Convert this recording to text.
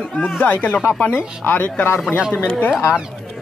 मुद्दा है के लोटा पानी और एक करार बढ़िया थी मिलके और।